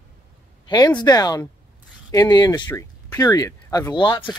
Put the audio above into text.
Hands down in the industry, period. I have lots of